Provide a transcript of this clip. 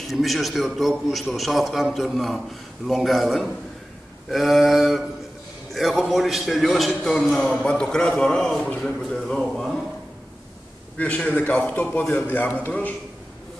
Κοιμήσεως Θεοτόκου στο Southampton, Long Island. Έχω μόλις τελειώσει τον Παντοκράτορα, όπως βλέπετε εδώ πάνω, ο οποίος είναι 18 πόδια διάμετρος.